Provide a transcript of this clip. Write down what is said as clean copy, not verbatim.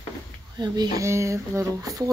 And we have a little foyer.